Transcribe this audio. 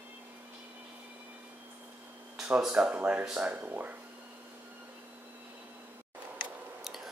Toast got the lighter side of the war.